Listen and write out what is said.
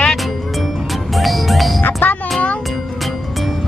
Apa, Mong?